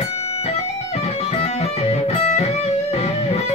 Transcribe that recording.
(no speech)